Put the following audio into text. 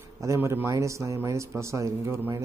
அதே மாதிரி minus minus plus ஆயிரும். இங்கே ஒரு மைனஸ்.